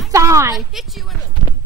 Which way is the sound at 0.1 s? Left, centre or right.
Right.